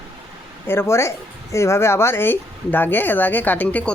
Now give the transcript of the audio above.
এরপরে এইভাবে আবার এই দাগে দাগে কাটিংটি।